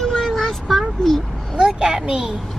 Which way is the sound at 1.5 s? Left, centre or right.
Right.